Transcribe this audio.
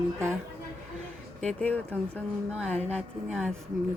네, 대구 동성로 알라딘에 왔습니다.